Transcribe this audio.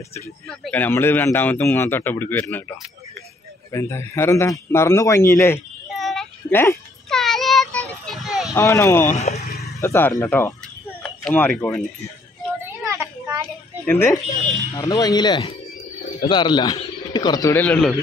കാരണം നമ്മൾ രണ്ടാമത്തെ മൂന്നാമത്തെ വട്ടം ഇവിടേക്ക് വരുന്നത് കേട്ടോ. അപ്പൊ എന്താ വേറെന്താ, നടന്നു കൊയങ്ങിയില്ലേ? ആണോ? അത് സാറില്ല കേട്ടോ, അത് മാറിക്കോളന്നെ. എന്ത് നടന്നു കൊയങ്ങിയില്ലേ? അത് സാറില്ല, കുറച്ചുകൂടെ അല്ലേ ഉള്ളൂ.